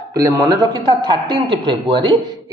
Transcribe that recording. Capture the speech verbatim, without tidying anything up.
ପିଲେ ମନେ ରଖିଥା, ଥାର୍ଟିନ୍ଥ ଫେବୃଆରୀ।